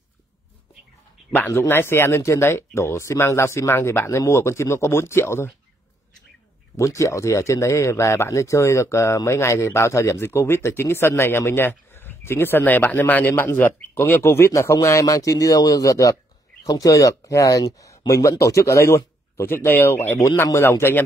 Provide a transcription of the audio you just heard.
Bạn Dũng lái xe lên trên đấy đổ xi măng, giao xi măng thì bạn ấy mua con chim nó có 4 triệu thôi. 4 triệu thì ở trên đấy về bạn ấy chơi được mấy ngày thì vào thời điểm dịch Covid thì chính cái sân này nhà mình nha, chính cái sân này bạn ấy mang đến bạn rượt, có nghĩa Covid là không ai mang chim đi đâu rượt được, không chơi được. Thế là mình vẫn tổ chức ở đây luôn, tổ chức đây gọi 40-50 lồng cho anh em.